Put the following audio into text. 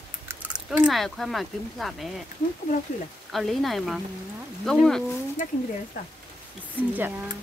3 နာရီခွဲမှာ ဂိမ်းစမယ်။ ခုဘယ်လောက်ရှိလဲ။ အော် 4 နာရီမှာ။ 3 ညခင်းကလေးစ။ ကြ။